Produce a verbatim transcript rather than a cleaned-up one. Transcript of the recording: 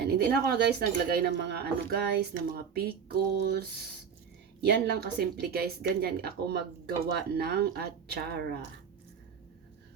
Hindi na ako guys naglagay ng mga ano guys, ng mga pickles. Yan lang kasimple guys. Ganyan ako maggawa ng atsara.